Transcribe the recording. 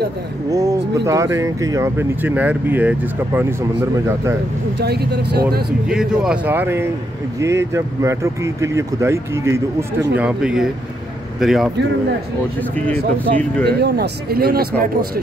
वो बता रहे हैं कि यहाँ पे नीचे नहर भी है जिसका पानी समंदर में जाता है। ऊंचाई की तरफ से। और ये जो आसार हैं, ये जब मेट्रो के लिए खुदाई की गई तो उस टाइम यहाँ पे ये दरियाफ्त हुए हैं और जिसकी ये तफसील जो है। Eleonas metro.